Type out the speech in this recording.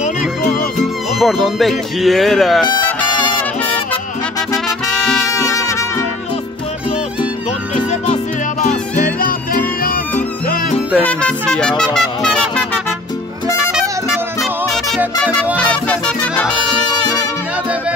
Por donde quiera. Los pueblos donde se paseaba se la tenían sentenciaba. Recuerdo la noche que lo asesinaron.